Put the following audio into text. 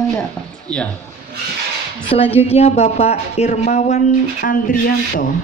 Enggak, Pak? Ya. Selanjutnya Bapak Irmawan Andrianto.